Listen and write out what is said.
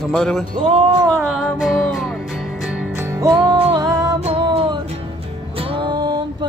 Esa madre, güey. Oh amor, oh amor.